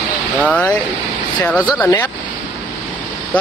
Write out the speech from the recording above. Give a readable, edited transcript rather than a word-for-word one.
Đấy, xe nó rất là nét.